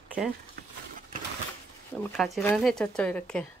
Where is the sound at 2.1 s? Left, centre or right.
Centre.